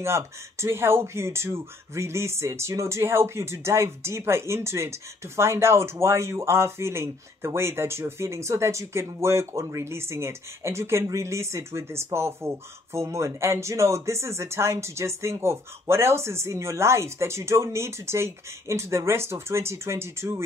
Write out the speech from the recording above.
Up to help you to release it, to help you to dive deeper into it, to find out why you are feeling the way that you're feeling, so that you can work on releasing it, and you can release it with this powerful full moon. And this is a time to just think of what else is in your life that you don't need to take into the rest of 2022.